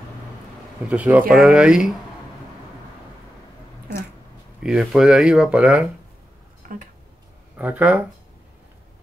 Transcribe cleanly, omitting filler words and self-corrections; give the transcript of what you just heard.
Entonces va a parar ahí. Y después de ahí va a parar acá. Acá.